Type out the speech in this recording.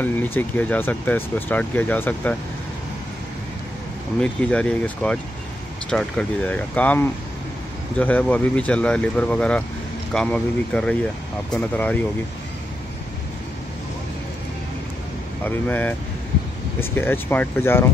नीचे किया जा सकता है, इसको स्टार्ट किया जा सकता है। उम्मीद की जा रही है कि इसको आज स्टार्ट कर दिया जाएगा। काम जो है वो अभी भी चल रहा है, लेबर वगैरह काम अभी भी कर रही है, आपको नज़र आ रही होगी। अभी मैं इसके एच पॉइंट पे जा रहा हूँ।